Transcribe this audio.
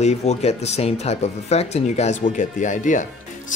Will get the same type of effect, and you guys will get the idea.